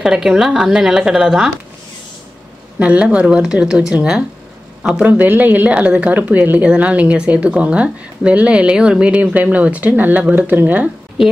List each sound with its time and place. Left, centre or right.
0.0 s speech: centre
2.8 s a woman's voice: centre